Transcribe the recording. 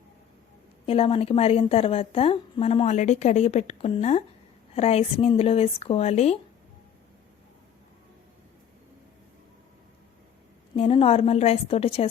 ఇలా మనకి మరిగిన తర్వాత మనం ఆల్రెడీ కడిగి పెట్టుకున్న రైస్ని ఇందులో వేసుకోవాలి. నేను నార్మల్ రైస్ తోటి.